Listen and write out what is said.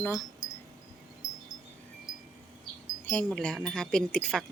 เนาะ แห้งหมดแล้วนะคะ เป็นติดฝัก